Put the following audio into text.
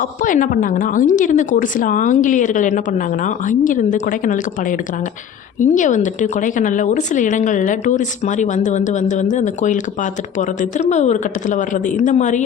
அப்போ என்ன பண்ணாங்கன்னா, அங்கேருந்து ஒரு சில ஆங்கிலேயர்கள் என்ன பண்ணாங்கன்னா, அங்கேருந்து கொடைக்கானலுக்கு படையெடுக்கிறாங்க. இங்கே வந்துட்டு கொடைக்கானலில் ஒரு சில இடங்களில் டூரிஸ்ட் மாதிரி வந்து வந்து வந்து வந்து அந்த கோயிலுக்கு பார்த்துட்டு போகிறது, திரும்ப ஒரு கட்டத்தில் வர்றது, இந்த மாதிரி.